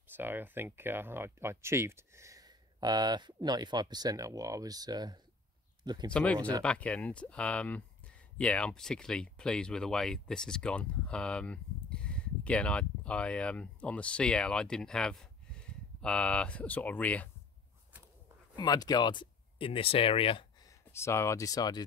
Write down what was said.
So I think I achieved 95% of what I was looking for. So moving to the back end, yeah, I'm particularly pleased with the way this has gone. Again, I on the CL, I didn't have sort of rear mudguard in this area, so I decided